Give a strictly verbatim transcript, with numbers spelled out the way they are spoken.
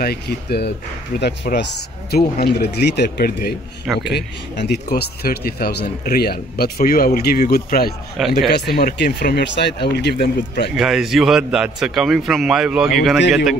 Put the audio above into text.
Like it uh, product for us two hundred liter per day, okay. okay, and it costs thirty thousand riyal. But for you, I will give you good price. Okay. And the customer came from your side, I will give them good price. Guys, you heard that. So coming from my vlog, you're gonna get a